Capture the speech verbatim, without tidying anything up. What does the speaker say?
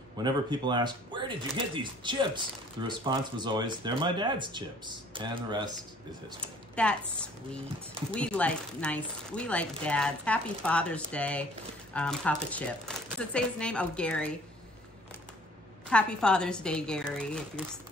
Whenever people ask, where did you get these chips? The response was always, they're my dad's chips. And the rest is history. That's sweet. We like nice, we like dads. Happy Father's Day, um, Papa Chip. Does it say his name? Oh, Gary. Happy Father's Day, Gary, if you're